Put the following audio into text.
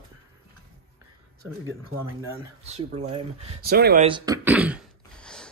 Somebody's getting plumbing done. Super lame. So anyways,